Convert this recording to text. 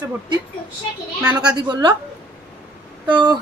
ভর্তি, মেনকাদি বললো। তো।